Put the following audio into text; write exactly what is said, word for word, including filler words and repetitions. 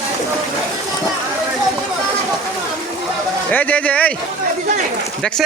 এই যে এই যে এই দেখছে।